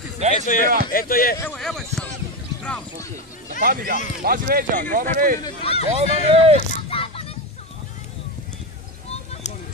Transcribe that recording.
Eto je, eto je. Evo je. Bravo. Napadni ga, pazi leđa, Gomane, Gomane!